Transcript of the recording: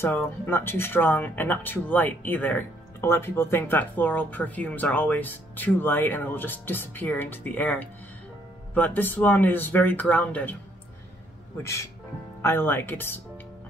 So not too strong and not too light either. A lot of people think that floral perfumes are always too light and it'll just disappear into the air. But this one is very grounded, which I like. It's